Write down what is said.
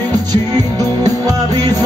Sentindo um abismo.